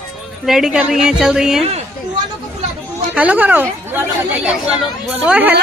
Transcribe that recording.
Ready कर रही हैं, चल रही हैं। हेलो करो, ओए हेलो।